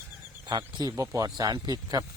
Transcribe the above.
ผักที่บ่ปลอดสารพิษครับ